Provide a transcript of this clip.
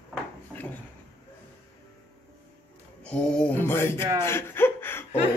Oh my God. Oh.